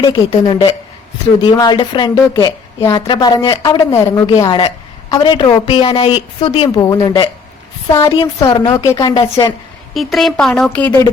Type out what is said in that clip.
എത്തുന്നുണ്ട്. ശ്രുതിയും അവളുടെ ഫ്രണ്ടും ഒക്കെ യാത്ര പറഞ്ഞ് അവിടെ നിന്ന് ഇറങ്ങുകയാണ്. അവരെ ഡ്രോപ്പ് ചെയ്യാനായി ശ്രുതിയും പോകുന്നുണ്ട്. സാരിയും സ്വർണമൊക്കെ കണ്ട അച്ഛൻ ഇത്രയും പണമൊക്കെ.